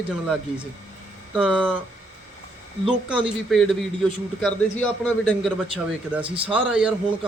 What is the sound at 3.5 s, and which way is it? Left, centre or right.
Speech, centre.